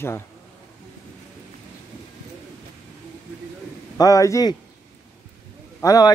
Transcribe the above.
Siya. Ah, IG. Ano,